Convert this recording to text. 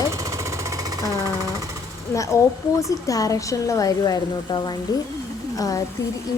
Opposite ഡയറക്ഷനിൽ വരുമായിരുന്നു കേട്ടോ വണ്ടി.